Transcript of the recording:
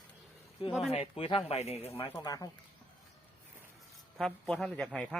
คือเขาให้ปุ๋ยทางใบนี่หมายความว่าเขา ถ้าบ่ท่านอยากให้ทาง